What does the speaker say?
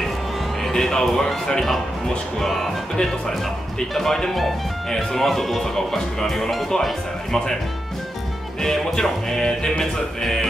データを上書きされた、もしくはアップデートされたっていった場合でも、その後動作がおかしくなるようなことは一切ありません。でもちろん、点滅、